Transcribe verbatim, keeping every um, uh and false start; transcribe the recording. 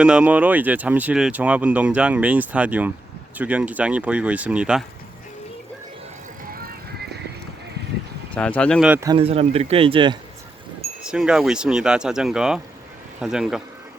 그 너머로 이제 잠실 종합운동장 메인 스타디움 주경기장이 보이고 있습니다. 자, 자전거 타는 사람들이 꽤 이제 증가하고 있습니다. 자전거, 자전거.